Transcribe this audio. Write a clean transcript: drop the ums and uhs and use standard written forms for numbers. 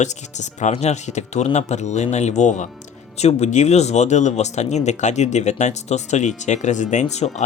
Це справжня архітектурна перлина Львова. Цю будівлю зводили в останній декаді 19 століття як резиденцію.